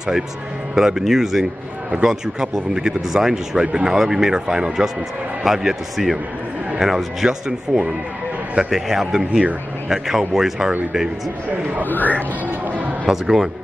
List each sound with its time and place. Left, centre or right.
0.7 s a man's voice: centre
7.2 s a man's voice: centre
11.8 s speech: left
13.0 s speech: centre